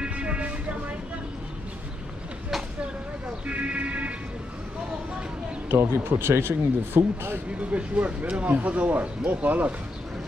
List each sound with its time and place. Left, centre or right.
0.0 s music: right
3.4 s speech: right
5.7 s speech: right
7.7 s speech: right